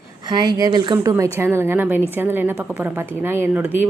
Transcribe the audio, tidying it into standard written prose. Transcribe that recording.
ஹாய்ங்க, welcome to my சேனலுங்க. நம்ம இன்றைக்கி சேனலில் என்ன பார்க்க போகிறோம் பார்த்தீங்கன்னா, என்னோடய.